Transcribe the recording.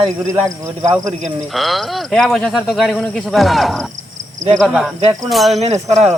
গাড়ি গুড়ি লাগবে, ওটি বাউ করি কেমনি? টাকা পয়সা স্যার তো গাড়ি কোনো কিছু পাবে না। বে করবা? দেখ কোনো ভাবে ম্যানেজ করা।